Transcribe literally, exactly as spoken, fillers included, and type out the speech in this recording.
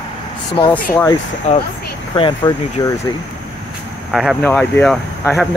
Small slice of Cranford, New Jersey. I have no idea. I have no